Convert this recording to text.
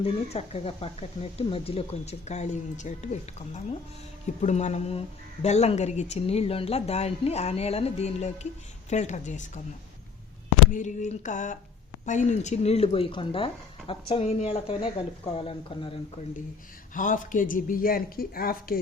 దీన్ని చక్కగా పక్కకు నెట్టి మధ్యలో కొంచెం ఖాళీ ఉంచేట్టు పెట్టుకుందాము. ఇప్పుడు మనము బెల్లం కరిగించి నీళ్ళు ఉండలా దాంట్ని ఆ నీళ్ళని దీనిలోకి ఫిల్టర్ చేసుకుందాం. మీరు ఇంకా పైనుంచి నీళ్లు పోయకుండా అచ్చం ఈ నీళ్ళతోనే కలుపుకోవాలనుకున్నారనుకోండి, హాఫ్ కేజీ బియ్యానికి హాఫ్ కేజీ.